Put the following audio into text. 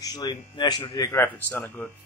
Actually, National Geographic's done a good